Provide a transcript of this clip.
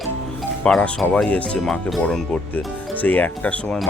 পাড়ার সবাই এসছে মাকে বরণ করতে। সেই 1টার সময়।